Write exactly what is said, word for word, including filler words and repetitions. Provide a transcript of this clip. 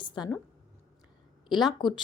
ఇలా కూర్చు.